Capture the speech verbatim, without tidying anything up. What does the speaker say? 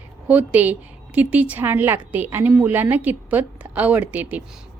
होते, किती छान लागते आणि मुलांना कितपत आवडते ते.